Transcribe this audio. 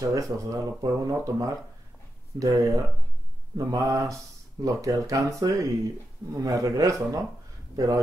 Veces, o sea, lo puede uno tomar de nomás lo que alcance y me regreso, ¿no? Pero.